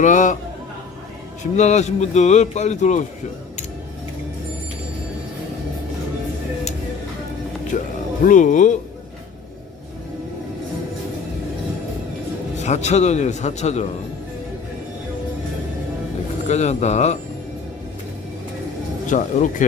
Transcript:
집 나가신 분들 빨리 돌아오십시오. 자, 블루 4차전이에요. 4차전. 네, 끝까지 한다. 자, 요렇게.